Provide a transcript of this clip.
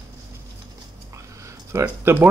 So at the bottom